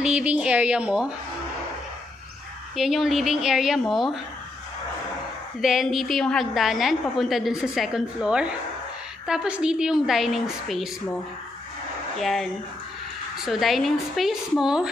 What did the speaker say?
Living area mo. Yan yung living area mo. Then, dito yung hagdanan, papunta dun sa second floor. Tapos, dito yung dining space mo. Yan. So, dining space mo.